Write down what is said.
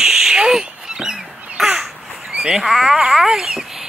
See?